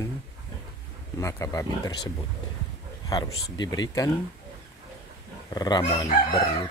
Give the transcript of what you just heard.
Maka babi tersebut harus diberikan ramuan.